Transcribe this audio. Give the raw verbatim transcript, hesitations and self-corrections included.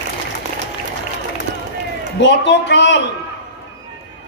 গতকাল।